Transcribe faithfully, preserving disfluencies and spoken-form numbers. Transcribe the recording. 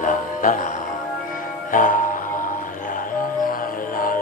La la la la.